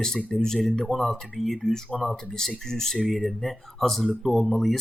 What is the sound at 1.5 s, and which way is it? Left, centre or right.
Speech, centre.